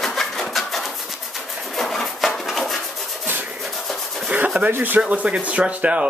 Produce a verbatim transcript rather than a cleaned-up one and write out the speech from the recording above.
I bet your shirt looks like it's stretched out.